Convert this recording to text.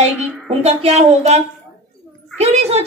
जाएगी, उनका क्या होगा, क्यों नहीं सोचा?